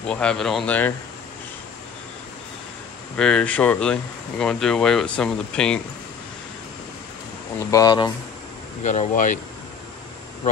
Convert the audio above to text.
We'll have it on there very shortly. I'm going to do away with some of the pink on the bottom. We got our white.